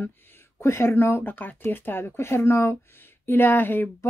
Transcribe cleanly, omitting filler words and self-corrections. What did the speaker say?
Ku xirnow dhaqaatiirtaada, ku xirnow Ilaahay.